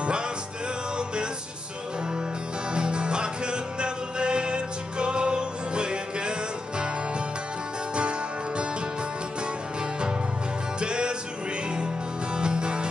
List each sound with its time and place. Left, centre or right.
2.7 s music: right
10.8 s music: right
12.4 s music: right